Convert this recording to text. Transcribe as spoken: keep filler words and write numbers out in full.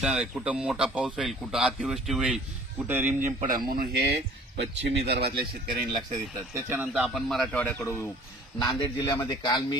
कुठं मोठा पाऊस होईल, कुठं अतिवृष्टी होईल, कुठं रिमझिम पडेल, म्हणून हे पश्चिम विदर्भातल्या शेतकऱ्यांनी लक्षात येतात. त्याच्यानंतर आपण मराठवाड्याकडे येऊ. नांदेड जिल्ह्यामध्ये काल मी.